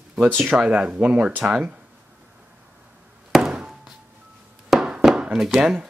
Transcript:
Let's try that one more time. And again,